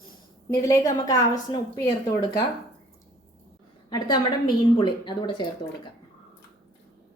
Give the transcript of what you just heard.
ഇനി ഇതിലേക്ക് നമുക്ക് ആവശ്യത്തിന് ഉപ്പ് ചേർത്ത് കൊടുക്കാം. അടുത്ത നമ്മുടെ മീൻ പുളി അതുകൂടെ ചേർത്ത് കൊടുക്കാം.